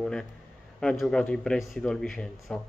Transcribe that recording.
Ha giocato in prestito al Vicenza.